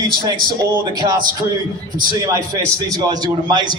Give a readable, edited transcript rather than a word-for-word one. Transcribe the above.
Huge thanks to all the cast crew from CMA Fest. These guys do an amazing